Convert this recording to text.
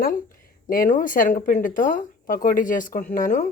నేను శనగపిండితో పకోడీ చేసుకుంటున్నాను.